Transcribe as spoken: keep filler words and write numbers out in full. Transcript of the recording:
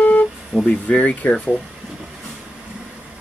We'll be very careful.